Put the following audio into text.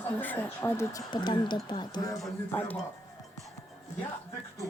Що оде, типу там, де падає. Треба, не треба. Я диктую.